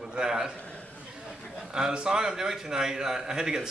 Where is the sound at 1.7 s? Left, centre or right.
Centre.